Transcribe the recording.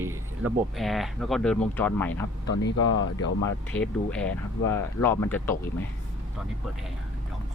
ระบบแอร์แล้วก็เดินวงจรใหม่นะครับ ตอนนี้ก็เดี๋ยวมา test ดูแอร์นะครับ ว่ารอบมันจะตกอีกไหม ตอนนี้เปิดแอร์เดี๋ยวผม